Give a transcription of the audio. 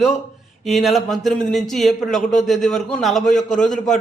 ఈ నెల 19 నుంచి ఏప్రిల్ 1వ తేదీ వరకు 41 రోజుల పాటు.